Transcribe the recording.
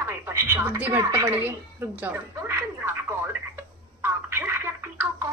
बुद्धि भट्ट पड़ी है, रुक जाओ।